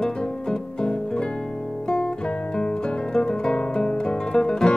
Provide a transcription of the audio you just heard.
(no speech)